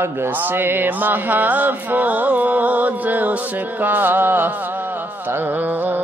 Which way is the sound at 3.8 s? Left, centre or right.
Right.